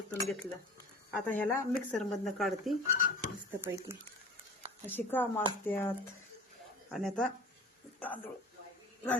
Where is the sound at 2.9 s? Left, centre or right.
Left.